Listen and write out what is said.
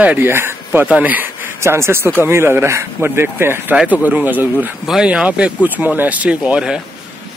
Idea है, पता नहीं, चांसेस तो कम ही लग रहा है, बट देखते हैं, ट्राई तो करूंगा जरूर। भाई यहाँ पे कुछ मोनेस्ट्री और है।